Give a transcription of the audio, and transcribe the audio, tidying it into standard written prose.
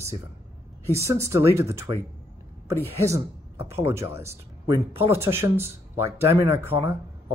Seven. He's since deleted the tweet, but he hasn't apologised. When politicians like Damien O'Connor of